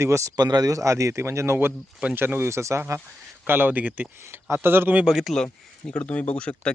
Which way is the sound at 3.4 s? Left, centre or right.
Right.